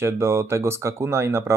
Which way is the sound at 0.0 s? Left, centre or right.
Right.